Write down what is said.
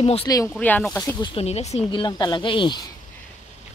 Mostly yung Koreano kasi gusto nila single lang talaga eh.